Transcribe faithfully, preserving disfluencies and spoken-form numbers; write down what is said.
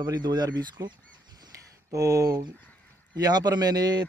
फरवरी दो हज़ार बीस को। तो यहाँ पर मैंने।